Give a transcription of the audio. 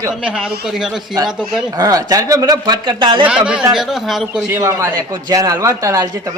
તમે સારું કરી હેડો, સેવા તો કરી. હા, 4 રૂપિયા મને ફટ કરતા હાલે. તમે ના, ના, હેડો, સારું કરી. સેવામાં લે કોઈ ધ્યાન હાલવા તાર હાલજે તમે.